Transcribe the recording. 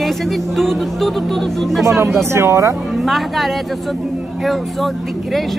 De tudo, tudo, tudo, tudo. Como é o nome da senhora? Margarete, eu sou de igreja.